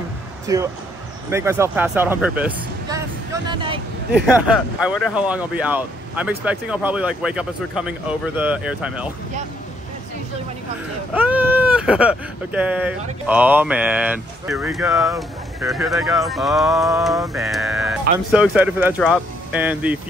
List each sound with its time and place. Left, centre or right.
0.5 s speech: centre
3.4 s vehicle: centre
4.8 s speech: centre
11.1 s speech: centre